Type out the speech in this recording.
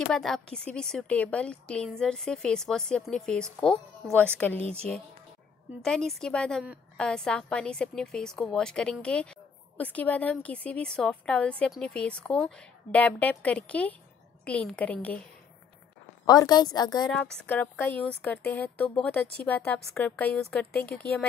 बाद आप किसी भी सूटेबल क्लींजर से, फेस वॉश से अपने फेस को वॉश कर लीजिए। Then इसके बाद हम साफ़ पानी से अपने फेस को वॉश करेंगे। उसके बाद हम किसी भी सॉफ्ट टॉवल से अपने फेस को डैब डैब करके क्लीन करेंगे। और गाइस, अगर आप स्क्रब का यूज़ करते हैं तो बहुत अच्छी बात है, आप स्क्रब का यूज़ करते हैं क्योंकि हमारे